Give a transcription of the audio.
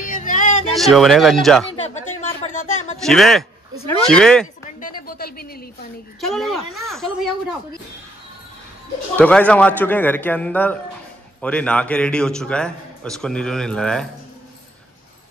शिवा बनेगा गंजा। शिवे शिवे बोतल भी नहीं ली पानी की। चलो चलो भैया उठाओ। तो गाइस हम आ चुके हैं घर के अंदर और ये नहा के रेडी हो चुका है, उसको नीरू ने लगाया है।